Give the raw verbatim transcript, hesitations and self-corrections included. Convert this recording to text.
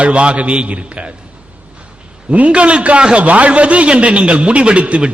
வாழ்வாகவே இருக்காது. உங்களுக்காக வாழ்வது என்று நீங்கள் முடிவெடுத்து.